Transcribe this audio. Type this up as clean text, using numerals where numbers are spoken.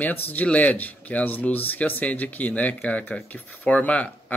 De LED, que é as luzes que acende aqui, né? Que forma.